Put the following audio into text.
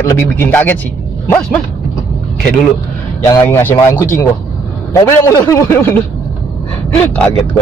Lebih bikin kaget sih. Mas, mas. Kayak dulu yang lagi ngasih makan kucing gua. Mobilnya mundur, mundur, mundur. Kaget gua.